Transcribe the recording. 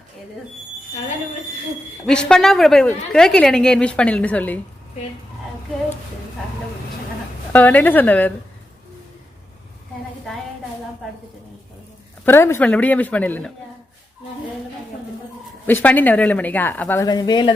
Wish பண்ணா கேட்கலையா நீங்க ஏன் விஷ் பண்ணலன்னு சொல்லி? என்ன சொன்னவர்? எனக்கு டயர்டெல்லாம் படுத்துட்டு. பிறகு விஷ் பண்ணல, எப்படியே விஷ் பண்ணலன்னு விஷ் பண்ணினவர் 7 மணிக்கா? அப்ப அவர் கொஞ்சம் வேலை.